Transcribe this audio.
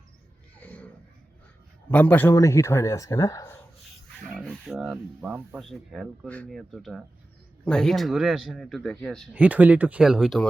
বাম পাশে মানে হিট হয়নি আজকে না? আমি তো আর বাম পাশে খেয়াল করিনি এতটা। না, হিট ঘুরে আসেন, একটু দেখে আসেন। হিট হইলে একটু খেয়াল হইতো।